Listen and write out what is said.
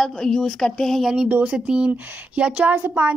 Use करते हैं, यानी 2 से 3 या 4 से 5।